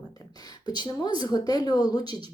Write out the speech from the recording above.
Почнемо з готелю Лучич.